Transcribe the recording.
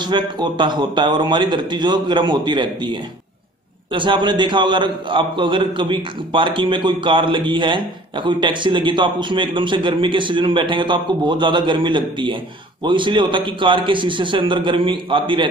Effect होता है और हमारी धरती जो गर्म होती रहती है। जैसे आपने देखा होगा, अगर आपको अगर कभी पार्किंग में कोई कार लगी है या कोई टैक्सी लगी तो आप उसमें एकदम से गर्मी के सीजन में बैठेंगे तो आपको बहुत ज़्यादा गर्मी लगती है। वो इसलिए होता है कि कार के शीशे से अंदर गर्मी आती रहती।